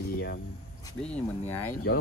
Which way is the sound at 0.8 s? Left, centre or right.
Centre.